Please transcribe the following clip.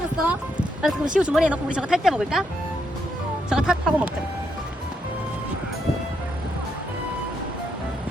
알았어. 알았어, 그럼 시우 주머니에 넣고 우리 저거 탈 때 먹을까? 저거 타고 먹자.